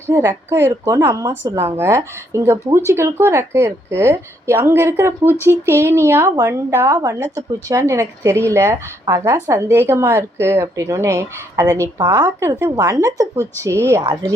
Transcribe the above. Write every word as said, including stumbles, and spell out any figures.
ரெக்கை இருக்கும்னு அம்மா சொன்னாங்க. இங்கே பூச்சிகளுக்கும் ரெக்கை இருக்குது. அங்கே இருக்கிற பூச்சி தேனியா வண்டா வண்ணத்து பூச்சியான்னு எனக்கு தெரியல, அதான் சந்தேகமாக இருக்குது அப்படின்னோடனே, அதை நீ பார்க்குறது வண்ணத்து பூச்சி, அது.